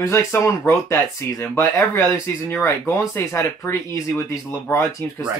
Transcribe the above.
It was like someone wrote that season. But every other season, you're right. Golden State's had it pretty easy with these LeBron teams because